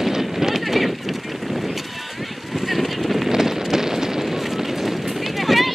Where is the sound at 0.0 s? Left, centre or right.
Centre.